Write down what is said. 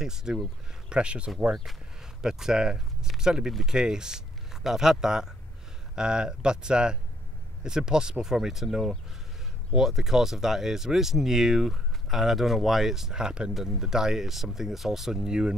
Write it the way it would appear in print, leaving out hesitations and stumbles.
It's to do with pressures of work, but it's certainly been the case that I've had that. But it's impossible for me to know what the cause of that is. But it's new, and I don't know why it's happened, and the diet is something that's also new in